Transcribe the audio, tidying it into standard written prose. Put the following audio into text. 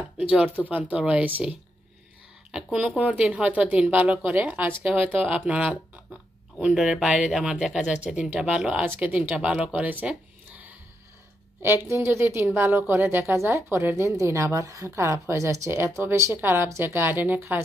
ঝড় তুফান তো রয়েছেই। আর কোনো কোনো দিন হয়তো দিন ভালো করে, আজকে হয়তো আপনারা উইন্ডোরের বাইরে আমার দেখা যাচ্ছে দিনটা ভালো, আজকে দিনটা ভালো করেছে। একদিন যদি দিন ভালো করে দেখা যায়, পরের দিন দিন আবার খারাপ হয়ে যাচ্ছে। এত বেশি খারাপ যে গার্ডেনে কাজ।